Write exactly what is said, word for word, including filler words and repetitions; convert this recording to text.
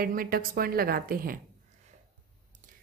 में Tux point लगाते हैं।